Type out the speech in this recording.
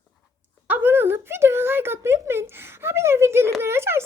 Abone olup videoya like atmayı unutmayın. Ha bir de bildirimleri açarsanız.